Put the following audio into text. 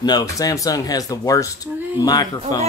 No, Samsung has the worst microphone.